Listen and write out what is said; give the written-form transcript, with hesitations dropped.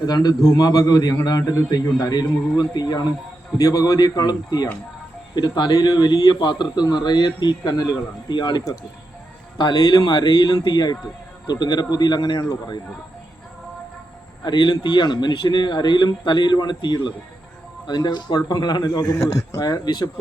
ഏതാണ്ട് ധൂമാ ഭഗവതി, ഞങ്ങളുടെ നാട്ടിൽ തെയ്യമുണ്ട്. അരയിൽ മുഴുവൻ തീയാണ്, പുതിയ ഭഗവതിയെക്കാളും തീയാണ്. പിന്നെ തലയിൽ വലിയ പാത്രത്തിൽ നിറയെ തീക്കനലുകളാണ്, തീ ആളിക്കത്തും. തലയിലും അരയിലും തീയായിട്ട്, തൊട്ടുങ്കര പൊതിയിൽ അങ്ങനെയാണല്ലോ പറയുന്നത്. അരയിലും തീയാണ്, മനുഷ്യന് അരയിലും തലയിലുമാണ് തീയുള്ളത്. അതിന്റെ കുഴപ്പങ്ങളാണ് ലോകം മുഴുവൻ. വിശപ്പ്.